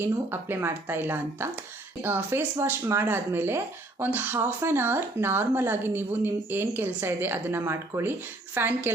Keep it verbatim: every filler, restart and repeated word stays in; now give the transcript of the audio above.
ಏನೂ ಅಪ್ಲೈ ಮಾಡ್ತಾ ಇಲ್ಲ ಅಂತ. ಫೇಸ್ ವಾಶ್ ಮಾಡಾದಮೇಲೆ ಒಂದು half an hour normal ಆಗಿ ನೀವು ನಿಮ್ಮ ಏನು ಕೆಲಸ ಇದೆ ಅದನ್ನು ಮಾಡ್ಕೊಳ್ಳಿ. ಫ್ಯಾನ್ ಕೆಳ.